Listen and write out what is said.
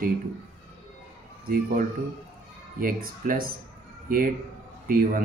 T2 is equal to x plus a T1.